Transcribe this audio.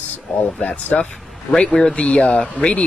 all of that stuff. Right where the radiator